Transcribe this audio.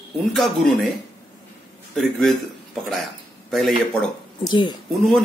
उनका गुरु ने ऋग्वेद पकड़ाया, पहले ये पढ़ो। जी। उन्होंने।